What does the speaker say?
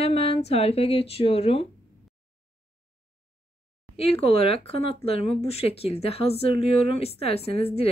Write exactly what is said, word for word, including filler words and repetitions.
Hemen tarife geçiyorum. İlk olarak kanatlarımı bu şekilde hazırlıyorum. İsterseniz direkt